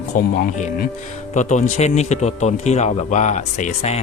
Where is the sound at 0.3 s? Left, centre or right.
Left.